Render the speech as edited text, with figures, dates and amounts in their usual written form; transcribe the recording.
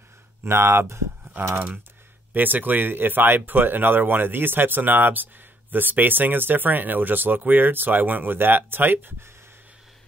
knob. Basically, if I put another one of these types of knobs, the spacing is different and it will just look weird. So I went with that type.